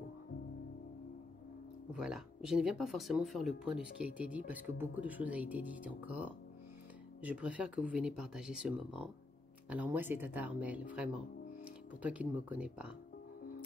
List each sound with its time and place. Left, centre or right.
1.9 s speech: centre